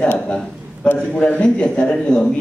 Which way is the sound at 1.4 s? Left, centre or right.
Centre.